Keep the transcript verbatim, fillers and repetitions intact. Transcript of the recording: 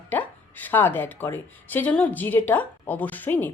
একটা স্বাদ অ্যাড করে, সেজন্য জিরেটা অবশ্যই নেব।